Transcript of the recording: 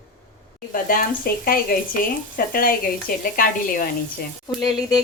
બદામ શેકાઈ ગઈ છે, સતળાઈ ગઈ છે, એટલે કાઢી લેવાની છે. ફૂલેલી.